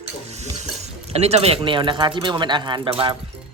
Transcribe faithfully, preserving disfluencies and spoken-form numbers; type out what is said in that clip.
อันนี้จะแหวกแนวนะคะ ที่ไม่ว่าเป็นอาหารแบบว่า